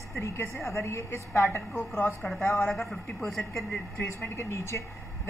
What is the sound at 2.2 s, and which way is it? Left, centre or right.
A woman's voice, centre.